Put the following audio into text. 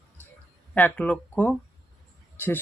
1,00,000।